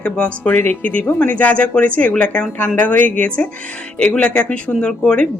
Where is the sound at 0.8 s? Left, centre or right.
Left.